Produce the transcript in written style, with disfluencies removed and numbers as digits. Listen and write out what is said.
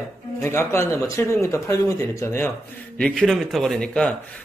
그러니까 아까는 뭐 700m, 800m 이랬잖아요. 1km 거리니까.